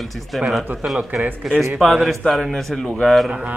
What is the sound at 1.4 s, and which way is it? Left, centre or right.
Speech, centre.